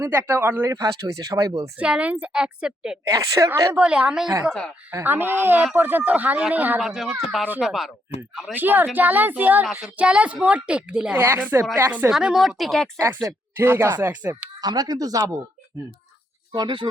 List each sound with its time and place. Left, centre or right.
0.0 s speech: right
0.6 s speech: right
1.8 s a woman's voice: centre
3.1 s speech: right
3.8 s a woman's voice: centre
5.0 s speech: right
6.8 s speech: centre
8.5 s a woman's voice: right
11.2 s speech: right
12.1 s speech: centre
13.3 s speech: right
14.6 s speech: right